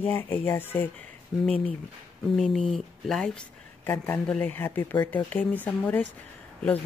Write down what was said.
Ella hace mini, mini lives cantándole happy birthday, ok, mis amores. Los